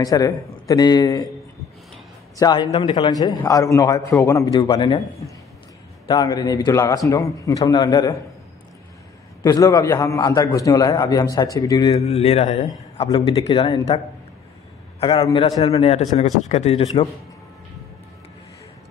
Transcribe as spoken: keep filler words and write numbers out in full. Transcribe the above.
आरो दिनै जा हायो नोंथांमोन देखायलांसै आरो उनावहाय फैबावगोन आं भिडिअ बानायनो। दा आं ओरैनो भिडिअ लागासिनो दं, नोंथांमोना नायलांदो आरो। दोस्त लोग, अभी हम अंदर घुसने वाला है, अभी हम साइड से वीडियो ले रहे हैं, आप लोग भी देख के जाना इन तक। अगर आप मेरा चैनल में नया तो चैनल को सब्सक्राइब कीजिए दोस्त लोग।